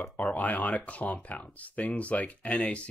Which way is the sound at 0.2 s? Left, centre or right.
Left.